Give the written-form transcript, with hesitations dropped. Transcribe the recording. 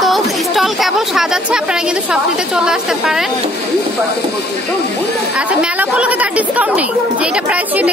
তো স্টল কেবল সাজাচ্ছে, আপনারা কিন্তু শপটিতে চলে আসতে পারেন। আচ্ছা, মেলা উপলক্ষে তার ডিসকাউন্ট নেই, যেটা প্রাইস সেটা।